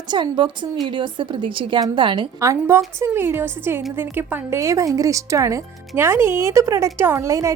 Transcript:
കുറച്ച് unboxing videos പ്രതീക്ഷിക്കാവുന്നതാണ്. Unboxing videos ചെയ്യുന്നത് എനിക്ക് പണ്ടേ ഭയങ്കര ഇഷ്ടമാണ്. ഞാൻ ഏത് പ്രൊഡക്റ്റ് ഓൺലൈനായിട്ട്